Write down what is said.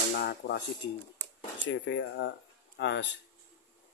Akurasi di CV.